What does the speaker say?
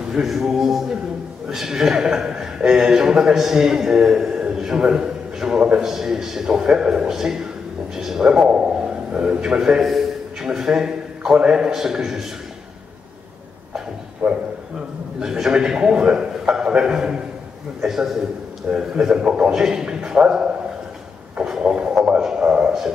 Je joue. Et je vous remercie, je vous remercie, c'est offert aussi. C'est vraiment, tu me fais connaître ce que je suis. Voilà. Je me découvre à travers vous. Et ça, c'est très important. Juste une petite phrase pour rendre hommage à cette.